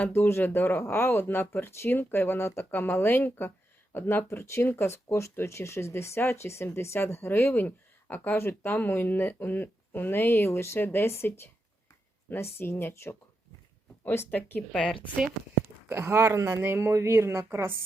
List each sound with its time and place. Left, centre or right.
0.1 s speech: left
12.4 s speech: left
15.9 s speech: right